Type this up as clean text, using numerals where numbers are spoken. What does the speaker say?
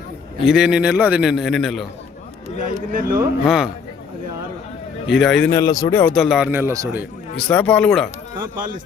ఇది ఎన్ని నెలలు, అది ఎన్ని నెలలు? ఇది 5 నెలలు. అది 6. ఇది 5 నెలల సుడి, అవతల 6 నెలల సుడి. ఇస్తా పాలు కూడా? పాలు.